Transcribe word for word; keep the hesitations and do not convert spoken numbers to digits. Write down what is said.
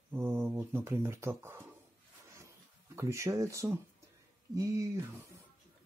Вот, например, так включается. И